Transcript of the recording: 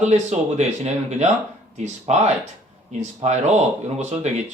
Regardless of 대신에는 그냥 despite, in spite of 이런 거 써도 되겠죠.